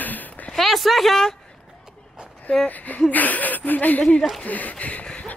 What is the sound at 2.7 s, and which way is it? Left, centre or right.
Speech, left.